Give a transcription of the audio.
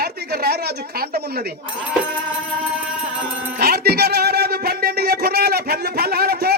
కార్తీక రారాజు కాండమున్నది. కార్తీక రారాజు 12 ఎకరాల పళ్ళు ఫలాలతో.